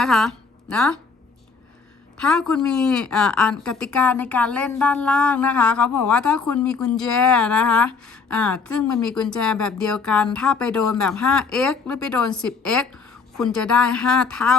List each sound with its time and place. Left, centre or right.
0.0 s a woman's voice: centre
2.1 s a woman's voice: centre